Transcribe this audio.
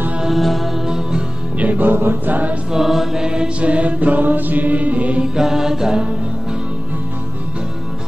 Njegovo carstvo neće proći nikada.